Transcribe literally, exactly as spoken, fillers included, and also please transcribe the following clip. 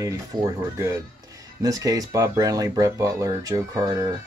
eighty-four who are good. In this case, Bob Brenly, Brett Butler, Joe Carter,